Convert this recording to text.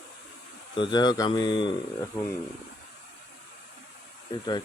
তো যাই হোক, আমি এখন এটা।